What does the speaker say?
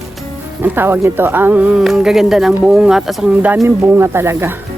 Ang tawag nito, ang gaganda ng bunga, tapos ang daming bunga talaga.